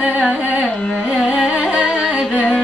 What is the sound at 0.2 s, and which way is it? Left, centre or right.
Carnatic music, right.